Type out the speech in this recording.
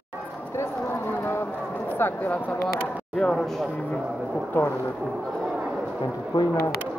Trebuie să luăm un sac de la Țaloacă. Iarăși și cuptoarele pentru pâine.